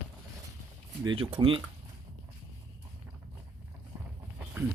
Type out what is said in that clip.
메주콩이.